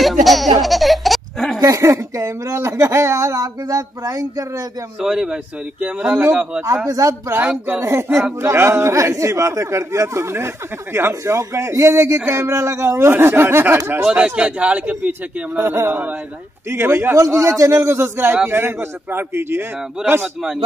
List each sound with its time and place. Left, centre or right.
0.0 s baby laughter: centre
1.6 s speech: right
5.0 s speech: centre
6.9 s speech: right
7.8 s a man's voice: right
14.0 s speech: centre
15.5 s a man's voice: right
16.6 s a man's voice: right
17.2 s a man's voice: right
20.0 s speech: centre